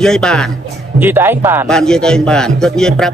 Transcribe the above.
យាយបាន និយាយតែឯងបាន បាននិយាយតែឯងបានគាត់និយាយប្រាប់។